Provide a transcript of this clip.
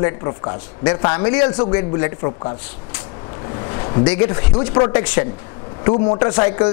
Bulletproof cars. Their family also get bulletproof cars. They get huge protection. Two motorcycles.